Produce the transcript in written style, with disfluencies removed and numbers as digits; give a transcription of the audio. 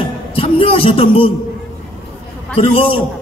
참여하셨던 분, 그리고